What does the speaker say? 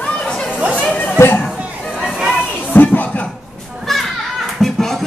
Terra. Pipoca. Pipoca.